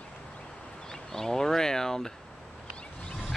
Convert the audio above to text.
All around.